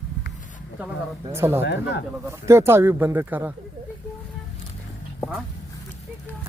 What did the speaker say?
चला आता. ते चावी बंद करा.